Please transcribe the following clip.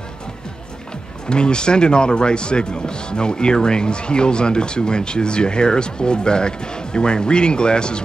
I mean, you're sending all the right signals. No earrings, heels under 2 inches, your hair is pulled back, you're wearing reading glasses.